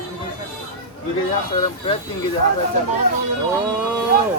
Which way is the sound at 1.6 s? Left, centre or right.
Centre.